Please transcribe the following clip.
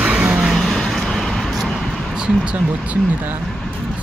진짜 멋집니다.